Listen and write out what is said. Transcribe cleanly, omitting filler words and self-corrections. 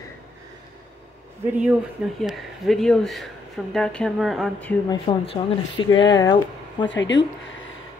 Videos from that camera onto my phone. So I'm gonna figure that out once I do.